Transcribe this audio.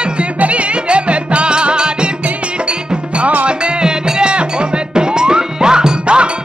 शिवरी देवता री पीठी सोने री रे होवती।